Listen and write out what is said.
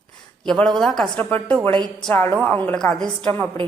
எவ்வளவுதான் கஷ்டப்பட்டு உழைச்சாலும் அவங்களுக்கு அதிர்ஷ்டம் அப்படி.